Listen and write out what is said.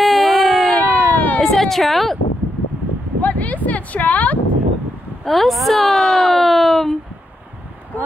Is that trout? What is it, trout? Awesome!